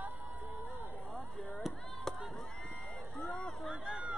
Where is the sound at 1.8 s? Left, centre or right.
Centre.